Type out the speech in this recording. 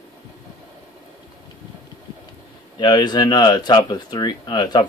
Yeah, he's in top of three, top